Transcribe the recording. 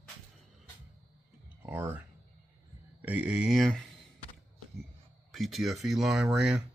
Our AAN PTFE line ran.